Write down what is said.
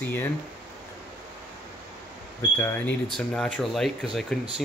See in. But I needed some natural light because I couldn't see.